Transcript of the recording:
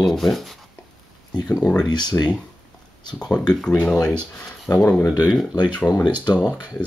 A little bit, you can already see some quite good green eyes. Now what I'm going to do later on when it's dark is